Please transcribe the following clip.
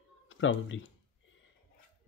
Probably.